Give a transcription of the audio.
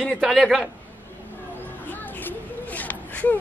ताले एकरा।